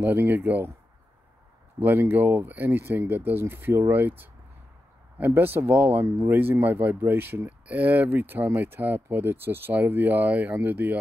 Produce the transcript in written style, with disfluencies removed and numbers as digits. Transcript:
Letting it go. Letting go of anything that doesn't feel right. And best of all, I'm raising my vibration every time I tap, whether it's the side of the eye, under the